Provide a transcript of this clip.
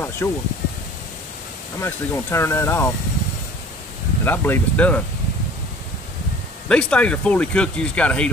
Not sure. I'm actually going to turn that off because I believe it's done. These things are fully cooked. You just got to heat